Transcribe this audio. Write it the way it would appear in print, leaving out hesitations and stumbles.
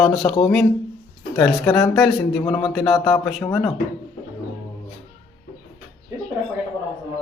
Ano sa comment? Tiles ka na ng tiles, hindi mo naman tinatapos yung ano. Yung... Dito pinapakita ko lang sa mga.